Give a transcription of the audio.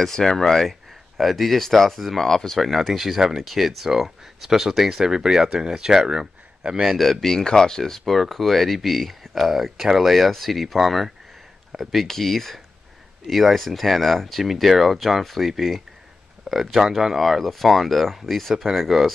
Samurai. DJ Styles is in my office right now. I think she's having a kid, so special thanks to everybody out there in the chat room. Amanda, Being Cautious, Boricua Eddie B, Catalea, CD Palmer, Big Keith, Eli Santana, Jimmy Darrow, John Felipe, John John R, LaFonda, Lisa Penagos,